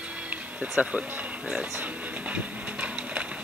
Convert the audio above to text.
C'est de sa faute, elle a dit.